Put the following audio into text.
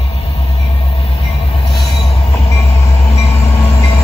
(no speech)